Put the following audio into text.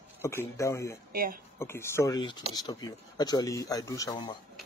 Okay, down here. Yeah. Okay, sorry to disturb you. Actually, I do shawarma.